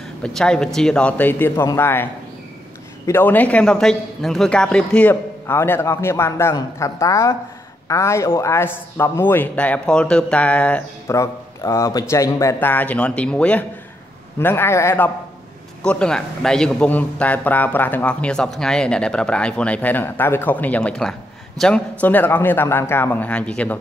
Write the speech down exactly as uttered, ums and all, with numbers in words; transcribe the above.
បច្ចេកវិទ្យាដទៃទៀតផងដែរ។ វីដេអូនេះ Cam Top Tech នឹងធ្វើការប្រៀបធៀបឲ្យអ្នកទាំងអស់គ្នាបានដឹងថាតើ iOS ដប់មួយ ដែល Apple ទើបតែបញ្ចេញ beta ជំនាន់ទីមួយ និង iOS ដប់គត់ហ្នឹងដែលយើងកំពុងតែប្រើប្រាស់ទាំងអស់គ្នាសព្វថ្ងៃ អ្នកដែលប្រើប្រាស់ iPhone iPad ហ្នឹង តើវាខុសគ្នាយ៉ាងម៉េចខ្លះ? អញ្ចឹងសូមអ្នកទាំងអស់គ្នាតាមដានការបង្ហាញពី Cam Top។